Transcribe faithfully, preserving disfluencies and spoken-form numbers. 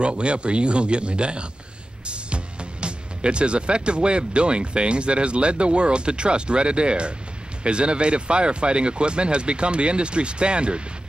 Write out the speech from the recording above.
Brought me up here, you gonna get me down. It's his effective way of doing things that has led the world to trust Red Adair. His innovative firefighting equipment has become the industry standard.